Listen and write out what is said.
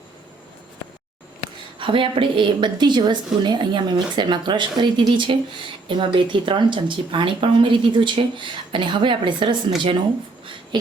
હવે આપણે એ બધી જ વસ્તુને અહીંયા મેં મિક્સરમાં ક્રશ કરી દીધી છે. એમાં 2થી 3 ચમચી પાણી પણ ઉમેરી દીધું છે અને હવે આપણે સરસ મજાનું.